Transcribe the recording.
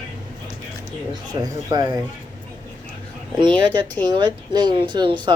ใส่เข้าไป อันนี้ก็จะทิ้งไว้1 ถึง